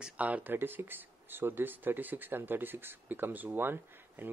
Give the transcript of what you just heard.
Are 36, so this 36 and 36 becomes 1, and